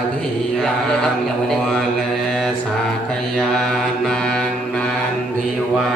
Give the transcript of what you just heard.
Bodhiyā mūle sakyānaṃ nandivaḍḍhano,